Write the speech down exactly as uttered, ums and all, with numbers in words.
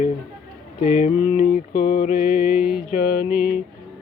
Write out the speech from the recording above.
তেমনি করেই জানি।